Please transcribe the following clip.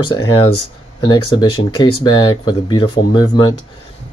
It has an exhibition case back with a beautiful movement.